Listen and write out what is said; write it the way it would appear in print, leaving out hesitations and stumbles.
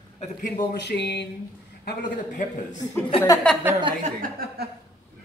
At the pinball machine. Have a look at the peppers. They're amazing.